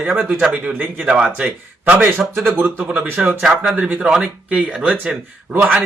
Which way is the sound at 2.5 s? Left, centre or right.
Right.